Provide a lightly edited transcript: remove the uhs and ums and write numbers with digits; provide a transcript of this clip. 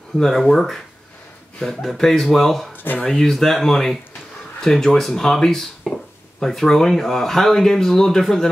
that I work that pays well, and I use that money to enjoy some hobbies like throwing. Highland Games is a little different than